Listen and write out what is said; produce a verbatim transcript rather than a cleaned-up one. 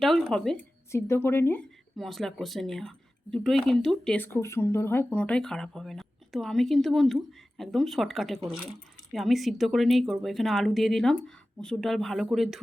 এটাই হবে সিদ্ধ করে নিয়ে মশলা কষে নেওয়া, দুটোই কিন্তু টেস্ট খুব সুন্দর হয়, কোনোটাই খারাপ হবে না। তো আমি কিন্তু বন্ধু একদম শর্টকাটে করব, আমি সিদ্ধ করে নিয়েই করবো। এখানে আলু দিয়ে দিলাম, মুসুর ডাল ভালো করে ধুয়ে।